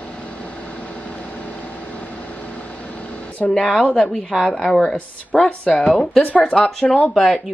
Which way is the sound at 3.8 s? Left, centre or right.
Left.